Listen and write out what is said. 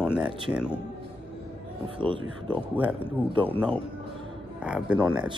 On that channel. And for those of you who don't know, I've been on that.